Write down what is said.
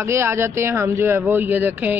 आगे आ जाते हैं हम जो है वो, ये देखें।